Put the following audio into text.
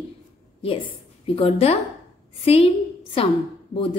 Yes, we got the same sum, both the